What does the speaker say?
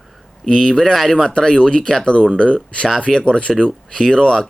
ഇവരാരും അത്ര യോജിക്കാത്തതുകൊണ്ട് ഷാഫിയെ കുറച്ചൊരു ഹീറോ ആക്കി.